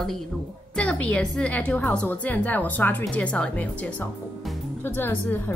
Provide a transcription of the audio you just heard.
利落。这个笔也是 Etude House，我之前在我刷具介绍里面有介绍过，就真的是很。